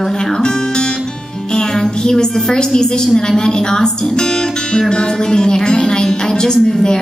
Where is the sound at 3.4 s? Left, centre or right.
Centre.